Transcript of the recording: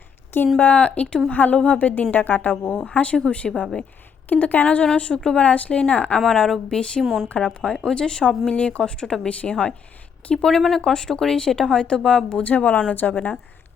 কিংবা একটু ভালোভাবে দিনটা কাটাবো হাসি খুশিভাবে। কিন্তু কেন যেন শুক্রবার আসলেই না আমার আরও বেশি মন খারাপ হয়। ওই যে সব মিলিয়ে কষ্টটা বেশি হয়। কী পরিমাণে কষ্ট করি সেটা হয়তো বা বুঝে বলানো যাবে না।